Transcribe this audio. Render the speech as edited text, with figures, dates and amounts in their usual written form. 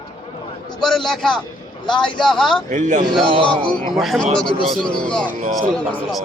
উপরে লেখা লা ইলাহা ইল্লাল্লাহু মুহাম্মাদুর রাসূলুল্লাহ। সাল্লাল্লাহু।